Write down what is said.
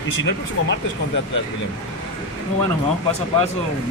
Y si no, el próximo martes contra Atlas, William. Muy bueno, vamos paso a paso.